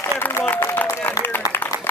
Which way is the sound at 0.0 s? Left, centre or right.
Left.